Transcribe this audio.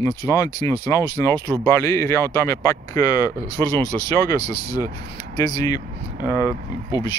Националности на остров Бали, и реално там е пак свързано с йога, с тези обичаи.